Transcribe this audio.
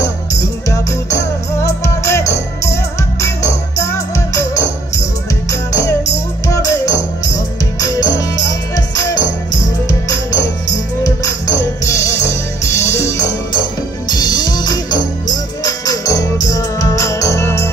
दुर्गा पूजा हमारे।